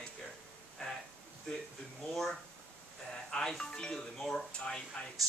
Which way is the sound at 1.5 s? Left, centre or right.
Centre.